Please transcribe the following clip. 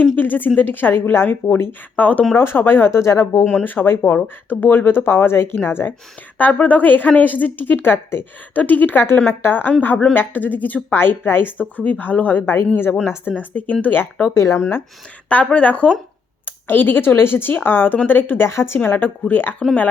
Simple যে synthetic শাড়িগুলো আমি পরি, বা তোমরাও সবাই হয়তো যারা বউ মানুষ সবাই পরো, তো বলবে তো পাওয়া যায় কি না যায়। তারপরে দেখো এখানে এসেছি টিকিট কাটতে, তো টিকিট কাটলাম একটা। আমি ভাবলাম একটা যদি কিছু পাই প্রাইস তো খুবই ভালো হবে, বাড়ি নিয়ে যাবো নাচতে নাচতে, কিন্তু একটাও পেলাম না। তারপরে দেখো এইদিকে চলে এসেছি, তোমাদের একটু দেখাচ্ছি মেলাটা ঘুরে। এখনও মেলা।